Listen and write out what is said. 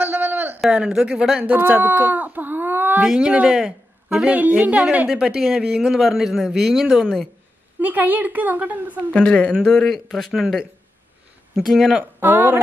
ഇതൊക്കെ ഇവിടെ എന്തോ ഒരു ചതുക്കം വീങ്ങിനില്ലേ? എല്ലിന് എന്ത് പറ്റി കഴിഞ്ഞാൽ വീങ്ങുന്ന് പറഞ്ഞിരുന്നു. വീങ്ങിന്ന് തോന്നുന്നു. നീ കൈ എടുക്ക് നോക്കട്ടെ, എന്താ സംഭവം? കണ്ടില്ലേ, എന്തോ ഒരു പ്രശ്നമുണ്ട് എനിക്കിങ്ങനെ ഓവർ.